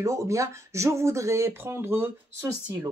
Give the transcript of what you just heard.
Ou bien je voudrais prendre ce stylo.